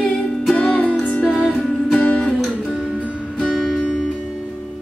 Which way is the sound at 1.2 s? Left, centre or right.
Centre.